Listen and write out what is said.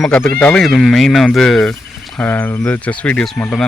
கற்றுக்கிட்டாலும் இது மெயினாக வந்து செஸ் வீடியோஸ் மட்டும்தான்.